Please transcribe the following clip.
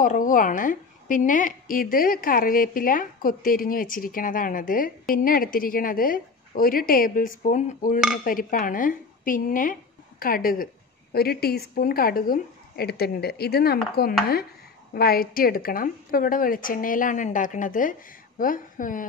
കുറവുമാണ്. പിന്നെ ഇത് കറിവേപ്പില കൊത്തിരിഞ്ഞ് വെച്ചിരിക്കണതാണത്. പിന്നെ എടുത്തിരിക്കണത് 1 ടേബിൾ സ്പൂൺ ഉഴുന്ന് പരിപ്പാണ്. പിന്നെ കടുക് 1 ടീസ്പൂൺ കടുകും എടുത്തിട്ടുണ്ട്. ഇത് നമുക്കൊന്ന് വഴറ്റിയെടുക്കണം. ഇപ്പോൾ ഇവിടെ വെളിച്ചെണ്ണയിലാണ് ഉണ്ടാക്കുന്നത്. അപ്പോൾ